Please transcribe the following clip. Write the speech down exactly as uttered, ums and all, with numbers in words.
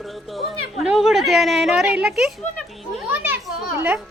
నువ్వు కూడా జాయిన్ అయినవరా ఇళ్ళకి? ಇಲ್ಲ.